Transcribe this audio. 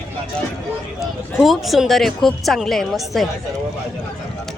खूप सुंदर आहे, खूप चांगलं आहे, मस्त आहे.